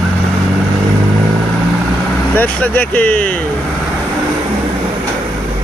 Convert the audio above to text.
Sessa jaki.